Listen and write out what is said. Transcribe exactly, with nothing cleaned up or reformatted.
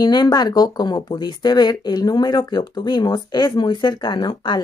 Sin embargo, como pudiste ver, el número que obtuvimos es muy cercano a